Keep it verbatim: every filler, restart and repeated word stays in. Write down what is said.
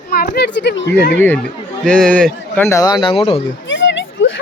മറന്നടിച്ചിട്ട്. വീഴല്ലേ, വീഴല്ലേ. ദേ ദേ ദേ, കണ്ട, അതാണ്ട് അങ്ങോട്ട് നോക്ക്.